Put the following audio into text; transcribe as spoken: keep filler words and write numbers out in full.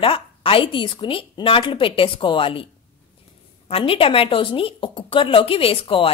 I తీసుకుని నాట్లు పెట్టేసుకోవాలి. అన్ని టమాటోస్ని ఒక కుక్కర్లోకి వేసుకోవాలి.